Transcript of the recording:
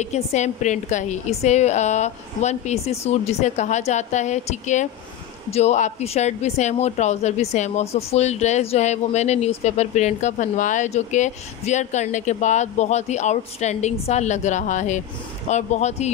लेकिन same print का ही। इसे one piece suit जिसे कहा जाता है, ठीक है, जो आपकी शर्ट भी सेम हो, ट्राउज़र भी सेम हो। सो फुल ड्रेस जो है वो मैंने न्यूज़पेपर प्रिंट का बनवाया है, जो कि वियर करने के बाद बहुत ही आउटस्टैंडिंग सा लग रहा है और बहुत ही।